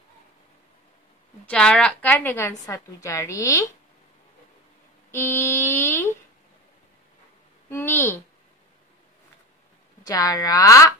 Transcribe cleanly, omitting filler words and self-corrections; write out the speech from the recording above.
Jarakkan dengan satu jari. I, ni. Jarak.